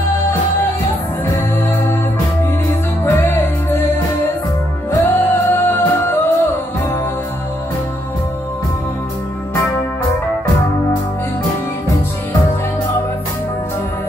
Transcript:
Yourself, it is the greatest love. Believe in change and our future.